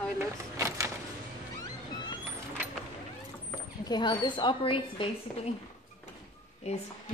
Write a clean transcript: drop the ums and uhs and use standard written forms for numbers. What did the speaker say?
How it looks. Okay, how this operates basically is